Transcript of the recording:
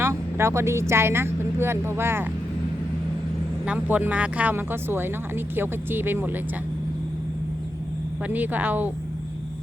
เนาะเราก็ดีใจนะเพื่อนๆเพราะว่า น้ำฝนมาข้าวมันก็สวยเนาะอันนี้เขียวขจีไปหมดเลยจ้ะ วันนี้ก็เอา